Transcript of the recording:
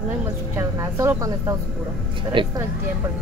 No hemos escuchado nada, solo cuando está oscuro, pero es todo el tiempo.